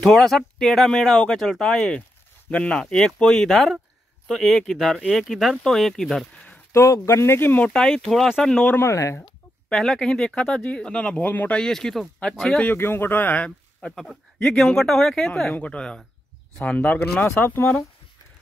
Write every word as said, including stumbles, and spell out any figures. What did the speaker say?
थोड़ा सा टेढ़ा मेढ़ा होकर चलता है ये गन्ना, एक पोई इधर तो एक इधर, एक इधर तो एक इधर। तो गन्ने की मोटाई थोड़ा सा नॉर्मल है। पहला कहीं देखा था जी? ना ना, बहुत मोटाई है इसकी तो। अच्छी है। तो ये गेहूं कटाया है। अच्छा, ये गेहूं कटा हुआ खेत है? गेहूं कटाया है। शानदार गन्ना साहब तुम्हारा।